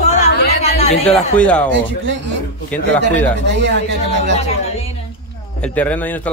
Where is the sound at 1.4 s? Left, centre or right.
Centre.